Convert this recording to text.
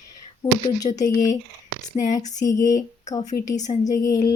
ಊಟದ ಜೊತೆಗೆ, ಸ್ನ್ಯಾಕ್ಸಿಗೆ, coffee, tea ಸಂಜೆಗೆ ಎಲ್ಲ.